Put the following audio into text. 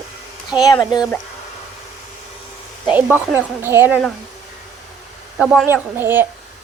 แท้เหมือนเดิมแหละ แต่ไอ้บล็อกเนี่ยของแท้แน่นอน กระบอกเนี่ยของแท้